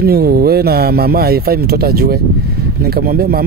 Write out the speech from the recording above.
Wewe na mama haifai mtoto ajue. Nikamwambia mama.